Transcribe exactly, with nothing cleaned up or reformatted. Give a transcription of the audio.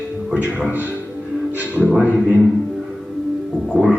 Хоч раз. Спливає він у кожному.